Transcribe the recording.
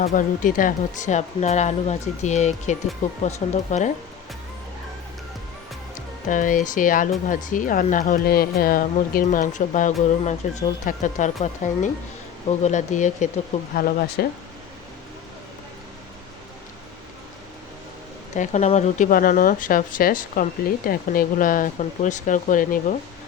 আবার রুটিটা হচ্ছে আপনার আলু ভাজি দিয়ে খেতে খুব পছন্দ করে, তাই সে আলু ভাজি আর না হলে মুরগির মাংস বা গরুর মাংস ঝোল থাকলে তো আর কথাই নেই, ওগুলা দিয়ে খেতে খুব ভালোবাসে। তো এখন আমার রুটি বানানো সব শেষ, কমপ্লিট। এখন এগুলো এখন পরিষ্কার করে নিব।